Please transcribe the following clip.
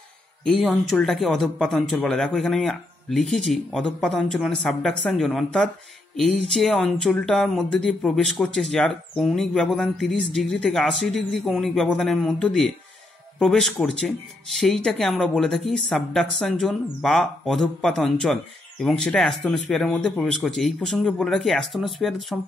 এই অঞ্চলটাকে অধঃপাত অঞ্চল বলে। দেখো এখানে আমি লিখেছি অধঃপাত অঞ্চল মানে সাবডাকশন জোন, অর্থাৎ এই যে অঞ্চলটার মধ্যে দিয়ে প্রবেশ করছে, যার কৌণিক ব্যবধান 30 ডিগ্রি থেকে 80 ডিগ্রি কৌণিক ব্যবধানের মধ্য দিয়ে প্রবেশ করছে, সেইটাকে আমরা বলে থাকি সাবডাকশন জোন বা অধঃপাত অঞ্চল, এবং সেটা অ্যাস্থেনোস্ফিয়ারের মধ্যে প্রবেশ করছে। এই প্রসঙ্গে বলে রাখি, অ্যাস্থেনোস্ফিয়ার।